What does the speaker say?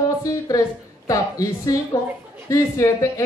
2 y 3, tap y 5 y 7.